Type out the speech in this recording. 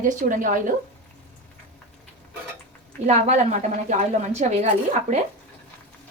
చేసి చూడండి, ఆయిల్ ఇలా అవ్వాలన్నమాట మనకి. ఆయిల్లో మంచిగా వేగాలి, అప్పుడే.